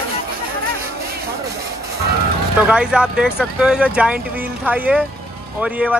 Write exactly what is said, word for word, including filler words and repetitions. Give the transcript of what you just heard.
तो गाइज आप देख सकते हो जो जाइंट व्हील था ये, और ये वाला।